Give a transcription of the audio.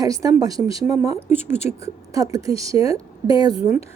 Tersten başlamışım ama 3,5 tatlı kaşığı beyaz un.